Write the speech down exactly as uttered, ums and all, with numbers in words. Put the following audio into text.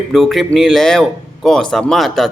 ดูคลิปนี้แล้วก็สามารถตัด